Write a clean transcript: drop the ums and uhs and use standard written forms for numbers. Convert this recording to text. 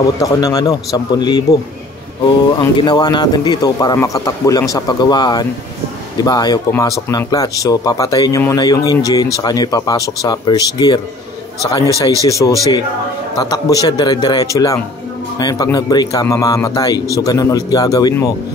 Abot ako ng 10,000. O ang ginawa natin dito para makatakbo lang sa pagawaan, 'di ba, ayaw pumasok ng clutch. So papatayin niyo muna yung engine, saka niyo ipapasok sa first gear. Saka niyo sa isisusi. Tatakbo siya dire-diretso lang. Ngayon pag nag-brake ka, mamamatay. So ganun ulit gagawin mo.